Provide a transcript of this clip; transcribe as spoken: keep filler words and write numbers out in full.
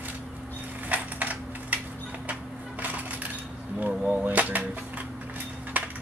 Some more wall anchors.